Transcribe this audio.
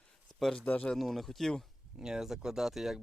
Сперш даже, ну, не хотів закладати.